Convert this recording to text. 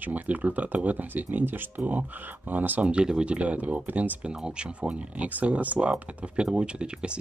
Результата в этом сегменте, что на самом деле выделяет его в принципе на общем фоне. XLS Lab — это в первую очередь экосистема.